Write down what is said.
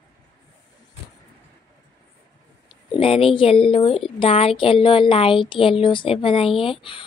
मैंने yellow, dark yellow और light yellow से बनाई है।